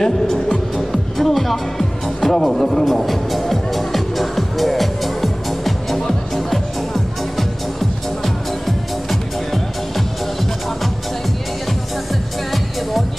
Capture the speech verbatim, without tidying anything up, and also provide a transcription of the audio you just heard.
Bruno. Brawo dla Bruno.